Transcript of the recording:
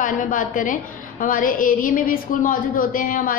बारे में बात करें, हमारे एरिया में भी स्कूल मौजूद होते हैं। हमारे।